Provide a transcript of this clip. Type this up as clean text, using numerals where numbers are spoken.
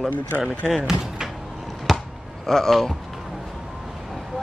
Let me turn the cam. Uh-oh.